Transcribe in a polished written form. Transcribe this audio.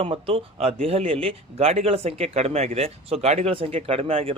ಮತ್ತು ದೆಹಲಿಯಲ್ಲಿ ಗಾಡಿಗಳ ಸಂಖ್ಯೆ ಕಡಿಮೆ ಆಗಿದೆ. ಸೊ ಗಾಡಿಗಳ ಸಂಖ್ಯೆ ಕಡಿಮೆ ಆಗಿರೋ.